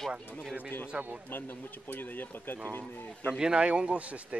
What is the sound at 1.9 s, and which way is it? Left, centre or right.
Speech, left.